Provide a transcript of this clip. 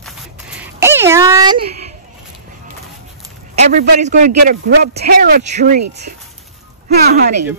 And everybody's going to get a Grubterra treat. Huh, honey?